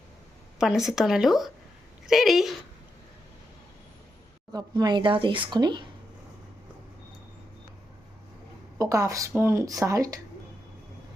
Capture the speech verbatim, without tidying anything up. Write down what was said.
పనస తొనలు రెడీ. ఒక కప్పు మైదా తీసుకుని ఒక half spoon salt.